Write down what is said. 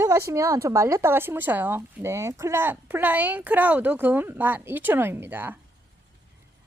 가시면 좀 말렸다가 심으셔요. 네, 플라잉 크라우드 금 12,000원입니다.